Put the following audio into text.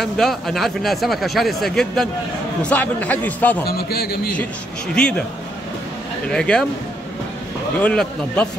ده أنا عارف انها سمكة شرسة جدا وصعب ان حد يصطادها. سمكيه جميلة. شديدة. العجام بيقول لك نظفها.